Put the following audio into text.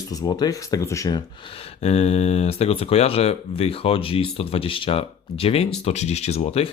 Zł. Z tego, co kojarzę, wychodzi 129, 130 zł.